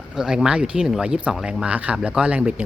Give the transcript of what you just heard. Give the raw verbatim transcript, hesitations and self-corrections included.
แรงม้าอยู่ที่ หนึ่งร้อยยี่สิบสอง แรงม้าครับ แล้วก็แรงบิด